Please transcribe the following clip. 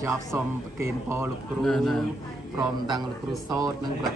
ចប់សូមប្រគេនពរលោកគ្រូ ព្រមទាំងលោកគ្រូសោតនិងព្រះ។